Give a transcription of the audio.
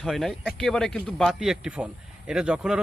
হয় নাই, একেবারে কিন্তু বাতি একটি ফল। এটা যখন।